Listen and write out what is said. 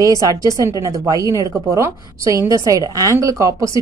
Base adjacent என்னது? ஒய்னு எடுக்க போகிறோம். ஸோ இந்த சைடு ஆங்கிளுக்கு ஆப்போசிட்.